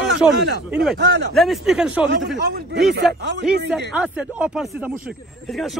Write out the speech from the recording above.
Show me. Anyway, let me speak and show me. He said, I said all Palestinians are mushrik. He's gonna show.